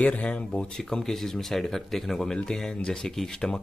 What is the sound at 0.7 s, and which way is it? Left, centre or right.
Speech, centre.